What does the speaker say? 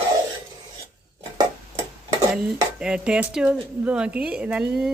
നല്ല ടേസ്റ്റ് നോക്കി. നല്ല.